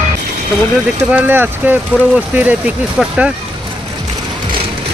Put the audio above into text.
তো বন্ধুরা দেখতে পারলে আজকে পূর্ববস্তির এই পিকনিক স্পটটা।